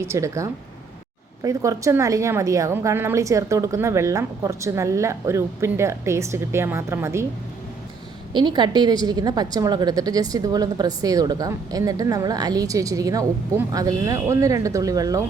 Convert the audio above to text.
അലിയിച്ചെടുക്കാം. അപ്പോൾ ഇത് കുറച്ചൊന്ന് അലിഞ്ഞാൽ മതിയാകും. കാരണം നമ്മൾ ഈ ചേർത്ത് കൊടുക്കുന്ന വെള്ളം കുറച്ച് നല്ല ഒരു ഉപ്പിന്റെ ടേസ്റ്റ് കിട്ടിയാൽ മാത്രം മതി. ഇനി കട്ട് ചെയ്ത് വെച്ചിരിക്കുന്ന പച്ചമുളക് എടുത്തിട്ട് ജസ്റ്റ് ഇതുപോലെ ഒന്ന് പ്രസ് ചെയ്ത് കൊടുക്കാം. എന്നിട്ട് നമ്മൾ അലിയിച്ച് വെച്ചിരിക്കുന്ന ഉപ്പും അതിൽ നിന്ന് 1-2 തുള്ളി വെള്ളവും.